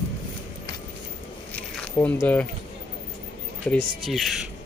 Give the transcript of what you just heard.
Honda Prestige.